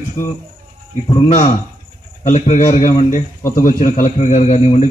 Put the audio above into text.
ఇప్పుడున్న కలెక్టర్ గారు కానివ్వండి, కొత్తగా వచ్చిన కలెక్టర్ గారు కానివ్వండి.